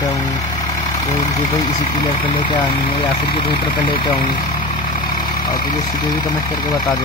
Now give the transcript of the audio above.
आऊँ, और मुझे भाई इसी पिलर पर लेके आनी है या फिर ये रूटर पर लेके आऊँ। आप मुझे इस भी कमेंट करके बता।